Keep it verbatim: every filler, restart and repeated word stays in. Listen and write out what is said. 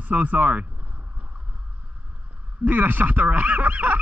So sorry. Dude, I shot the ref.